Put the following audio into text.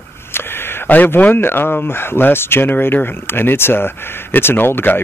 I have one last generator, and it's an old guy.